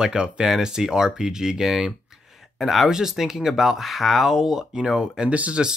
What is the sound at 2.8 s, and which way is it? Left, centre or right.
Speech, right.